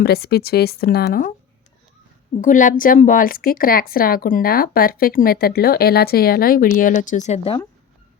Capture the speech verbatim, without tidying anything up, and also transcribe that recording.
Recipe చేస్తున్నాను. Gulab jam బాల్స్కి cracks రాకుండా perfect మెథడ్లో ఎలా చేయాలో ఈ వీడియోలో చూసేద్దాం.